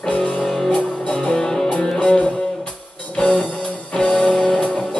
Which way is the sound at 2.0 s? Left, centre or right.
Left.